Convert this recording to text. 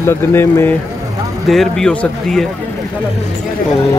लगने में देर भी हो सकती है। और।